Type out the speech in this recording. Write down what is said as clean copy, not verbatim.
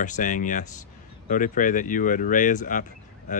Saying yes. Lord, we pray that you would raise up